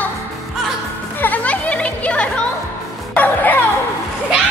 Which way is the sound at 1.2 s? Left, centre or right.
Centre.